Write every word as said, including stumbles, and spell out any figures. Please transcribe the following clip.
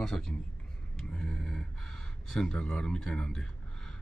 長崎に、えー、センターがあるみたいなんで。